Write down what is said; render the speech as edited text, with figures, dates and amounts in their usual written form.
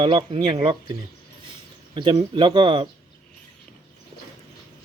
ล็อกเงี่ยงล็อกทีนี้ มันจะแล้วก็